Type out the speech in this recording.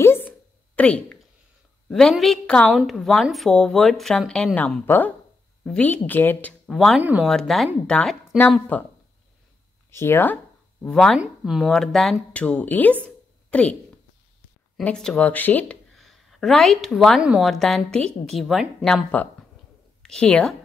Is 3. When we count 1 forward from a number, we get 1 more than that number. Here, 1 more than 2 is 3. Next worksheet. Write 1 more than the given number. Here,